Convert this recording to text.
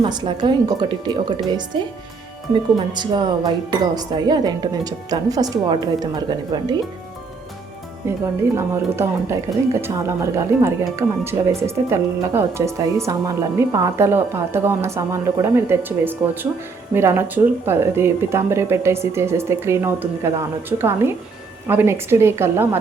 మసలాక ఇంకొకటి ఒకటి వేస్తే మీకు మంచిగా వైట్గా వస్తాయి. అదేంటో నేను చెప్తాను. ఫస్ట్ వాటర్ అయితే మరగనివ్వండి. ఇదిగోండి, ఇలా మరుగుతూ ఉంటాయి కదా, ఇంకా చాలా మరగాలి. మరిగాక మంచిగా వేసేస్తే తెల్లగా వచ్చేస్తాయి సామాన్లన్నీ. పాతగా ఉన్న సామాన్లు కూడా మీరు తెచ్చి వేసుకోవచ్చు. మీరు అనొచ్చు అది పితాంబరి పెట్టేసి చేసేస్తే క్లీన్ అవుతుంది కదా అనొచ్చు, కానీ అవి నెక్స్ట్ డే కల్లా.